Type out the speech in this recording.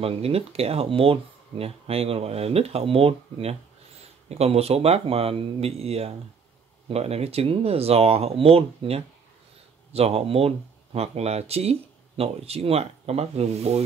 Bằng cái nứt kẽ hậu môn nhé, hay còn gọi là nứt hậu môn nhé. Còn một số bác mà bị gọi là cái chứng giò hậu môn nhé, giò hậu môn hoặc là trĩ nội trĩ ngoại, các bác dùng bôi.